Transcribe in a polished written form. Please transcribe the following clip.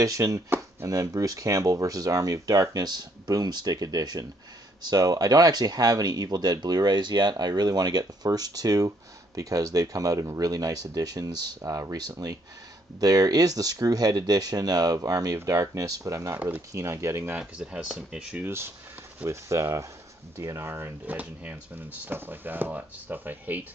Edition, and then Bruce Campbell versus Army of Darkness Boomstick Edition. So I don't actually have any Evil Dead Blu-rays yet. I really want to get the first two because they've come out in really nice editions recently. There is the Screwhead edition of Army of Darkness, but I'm not really keen on getting that because it has some issues with DNR and edge enhancement and stuff like that, all that stuff I hate.